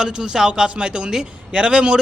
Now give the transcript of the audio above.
చూసే అవకాశం అయితే ఉంది. 23.